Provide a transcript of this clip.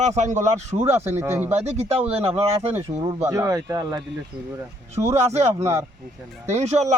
Sign গলার সুর আছে নি? তে হিবাইদি কিতা বুঝেন, আপনার আছে নি সুর বালা? জি, এটা আল্লাহ দিলে সুর আছে। সুর আছে আপনার? ইনশাআল্লাহ। তে ইনশাআল্লাহ।